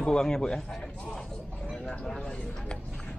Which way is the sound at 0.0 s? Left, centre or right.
Centre.